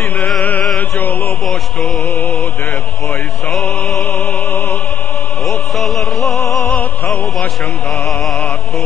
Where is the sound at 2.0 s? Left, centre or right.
Left.